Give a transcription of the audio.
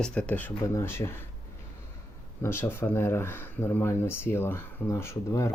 Чистити, щоб наша фанера нормально сіла у нашу дверку.